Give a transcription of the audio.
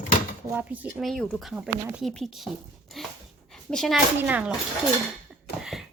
เพราะว่าพี่คิดไม่อยู่ทุกครั้งเป็นหน้าที่พี่คิด ไม่ใช่หน้าที่นางหรอกคือ